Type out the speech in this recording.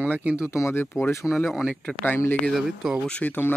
কিন্তু তোমাদের পড়ে শোনালে অনেকটা টাইম লেগে যাবে, তো অবশ্যই তোমরা।